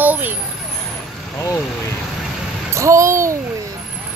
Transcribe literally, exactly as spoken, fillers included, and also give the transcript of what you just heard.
Towing. Holy. Towing.